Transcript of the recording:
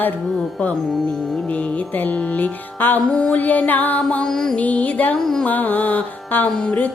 రూపము నీవే తల్లి, అమూల్య నామం నీదమ్మా, అమృత.